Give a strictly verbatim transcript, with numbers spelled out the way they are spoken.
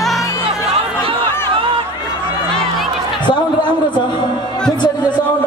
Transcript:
Sound राम्रो छ, ठिक छ, ठिक छ, साउन्ड।